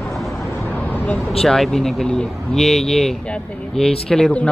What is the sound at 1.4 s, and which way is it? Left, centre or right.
Speech, centre.